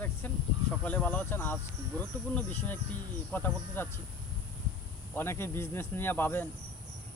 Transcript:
দেখছেন সকলে ভালো আছেন। আজ গুরুত্বপূর্ণ বিষয়ে একটি কথা বলতে চাচ্ছি। অনেকে বিজনেস নিয়ে ভাবেন।